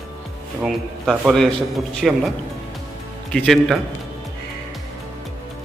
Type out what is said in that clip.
এবং তারপরে এসে পড়ছি আমরা কিচেনটা।